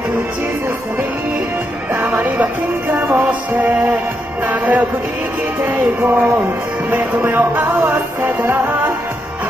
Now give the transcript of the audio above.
口ずさみ、たまには喧嘩もして仲良く生きていこう。目と目を合わせたら。